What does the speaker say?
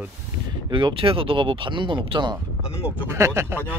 여기 업체에서 너가 뭐 받는 건 없잖아. 받는 거 없죠. 근데 어차피.